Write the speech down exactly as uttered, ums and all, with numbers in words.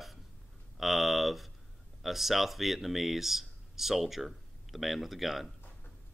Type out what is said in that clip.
Of a South Vietnamese soldier, the man with the gun.